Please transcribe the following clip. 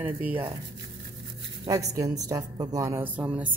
Going to be a Mexican stuffed poblano, so I'm going to